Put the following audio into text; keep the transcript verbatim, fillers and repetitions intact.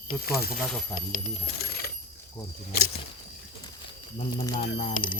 ชุดก่อนครูบาก็ฝันแบบนี้ครับ ก่อนที่มาครับ มันมันนานมาเนี่ย.